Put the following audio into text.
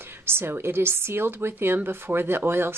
So it is sealed within before the oil